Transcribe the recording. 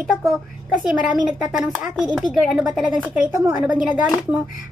Ko kasi maraming nagtatanong sa akin, "MP girl, ano ba talagang sikreto mo? Ano bang ginagamit mo?"